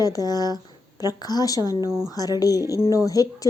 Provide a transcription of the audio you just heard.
ಪ್ರಕಾಶವನ್ನು ಹರಡಿ ಇನ್ನೂ ಹೆಚ್ಚು.